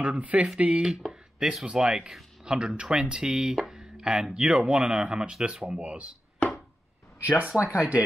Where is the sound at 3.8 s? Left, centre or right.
Centre.